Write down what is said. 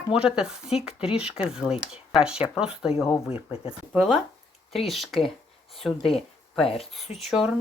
Можете сік трішки злить. Краще просто його випити. Пила трішки сюди перцю чорного.